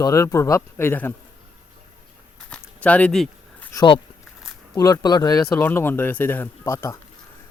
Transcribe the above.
ঝড়ের প্রভাব, এই দেখেন চারিদিক সব উলট পালট হয়ে গেছে, লন্ডভন্ড হয়ে গেছে। এই দেখেন পাতা।